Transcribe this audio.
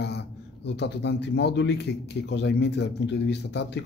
Ha adottato tanti moduli, che cosa ha in mente dal punto di vista tattico?